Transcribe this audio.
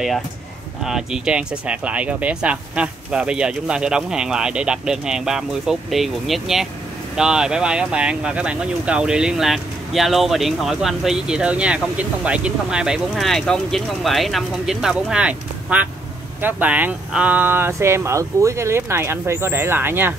Chị Trang sẽ sạc lại cho bé sau ha. Và bây giờ chúng ta sẽ đóng hàng lại để đặt đơn hàng 30 phút đi quận Nhất nhé. Rồi bye bye các bạn. Và các bạn có nhu cầu thì liên lạc Zalo và điện thoại của anh Phi với chị Thư nha, 0907 902 742, 0907 509 342, hoặc các bạn xem ở cuối cái clip này anh Phi có để lại nha.